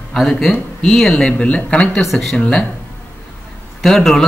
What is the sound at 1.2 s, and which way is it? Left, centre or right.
Speech, centre.